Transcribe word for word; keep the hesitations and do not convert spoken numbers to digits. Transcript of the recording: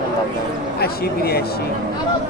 আশি বিরাশি।